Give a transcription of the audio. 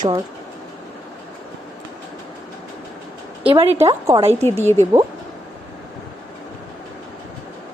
এবার এটা কড়াইতে দিয়ে দেব।